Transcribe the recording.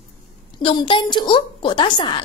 Dùng tên chữ của tác giả.